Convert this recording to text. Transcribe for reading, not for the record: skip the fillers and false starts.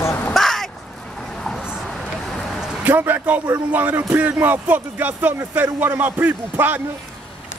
Bye. Come back over here when one of them big motherfuckers got something to say to one of my people, partner.